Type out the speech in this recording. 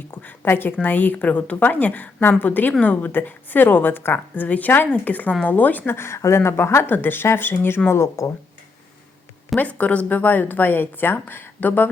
Так як на їх приготування нам потрібно буде сироватка, звичайна кисломолочна, але набагато дешевше, ніж молоко. В миску розбиваю 2 яйця, добавляю.